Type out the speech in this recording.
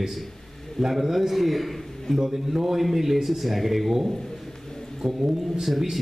La verdad es que lo de no MLS se agregó como un servicio.